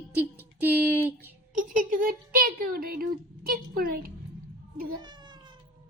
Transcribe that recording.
Tik tik tik. Tik tik tik tik tik.